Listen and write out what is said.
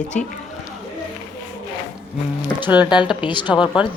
ছোলার ডালটা পেস্ট হওয়ার পর।